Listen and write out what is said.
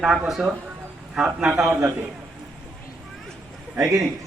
नाक असं हात नाकावर जाते, आहे की नाही?